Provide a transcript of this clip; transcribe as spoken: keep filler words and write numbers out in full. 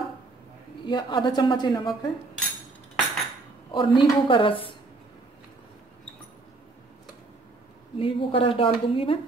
यह आधा चम्मच ही नमक है। और नींबू का रस, नींबू का रस डाल दूंगी मैं।